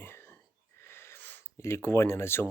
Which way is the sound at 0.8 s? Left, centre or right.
Left.